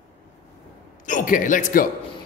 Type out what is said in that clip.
Okay, let's go.